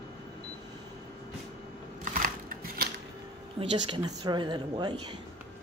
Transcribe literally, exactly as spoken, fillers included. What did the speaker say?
We're just going to throw that away.